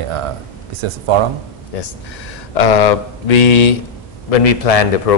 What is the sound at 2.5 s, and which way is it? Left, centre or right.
Speech, left.